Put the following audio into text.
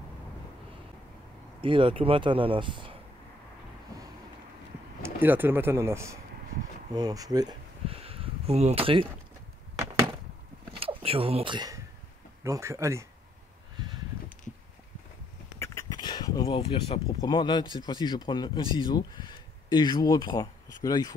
Et la tomate ananas. Et la tomate ananas. Bon, je vais vous montrer. Je vais vous montrer. Donc, allez. On va ouvrir ça proprement. Là, cette fois-ci, je prends un ciseau et je vous reprends. Parce que là, il faut.